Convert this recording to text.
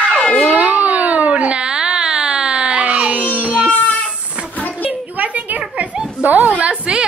Ooh, nice. You guys didn't get her present? No, that's it.